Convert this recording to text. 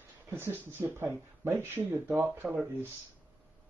Consistency of paint. Make sure your dark colour is